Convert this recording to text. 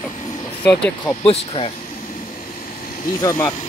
A subject called bushcraft. These are my